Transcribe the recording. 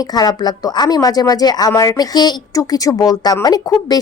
খারাপ লাগতো। আমি মাঝে মাঝে আমার মেয়েকে একটু কিছু বলতাম, মানে খুব বেশি।